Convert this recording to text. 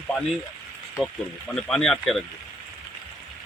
পানি স্টক করব, মানে পানি আটকে রাখবো।